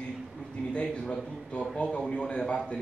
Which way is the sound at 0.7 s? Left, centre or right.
Centre.